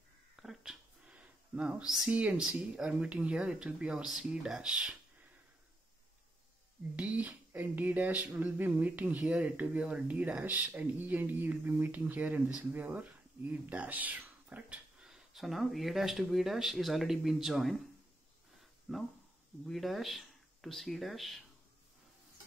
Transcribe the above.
Correct. Now C and C are meeting here, it will be our C dash. D and D dash will be meeting here, it will be our D dash, and E and E will be meeting here, and this will be our E dash. Correct. So now A dash to B dash is already been joined. Now B dash to C dash.